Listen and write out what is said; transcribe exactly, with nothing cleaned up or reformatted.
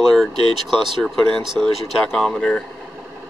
Gauge cluster put in, so there's your tachometer.